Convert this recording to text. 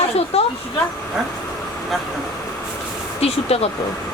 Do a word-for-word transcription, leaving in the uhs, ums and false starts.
ছোট। টিস্যুটা কত?